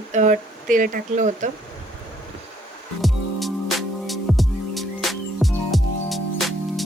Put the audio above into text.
तेल टाकलं होतं.